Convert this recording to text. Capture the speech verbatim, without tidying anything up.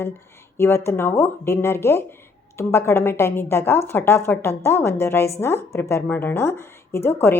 ಇವತ್ತು ನಾವು ಡಿನ್ನರ್ಗೆ ತುಂಬ ಕಡಿಮೆ ಟೈಮ್ ಇದ್ದಾಗ ಫಟಾಫಟ್ ಅಂತ ಒಂದು ರೈಸ್ನ ಪ್ರಿಪೇರ್ ಮಾಡೋಣ. ಇದು ಕೊರಿಯನ್.